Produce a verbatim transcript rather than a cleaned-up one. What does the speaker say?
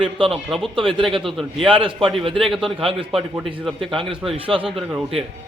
చెప్తాను, ప్రభుత్వ వ్యతిరేకతతో, TRS party వ్యతిరేకతతో Congress party కొట్టేసి తప్పితే కాంగ్రెస్ పార్టీ విశ్వాసంతో ఇక్కడ ఒకటే.